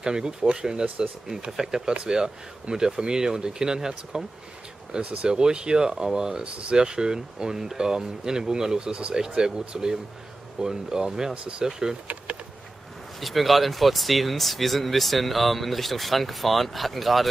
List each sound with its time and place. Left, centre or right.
0.0 s speech: right
13.2 s speech: centre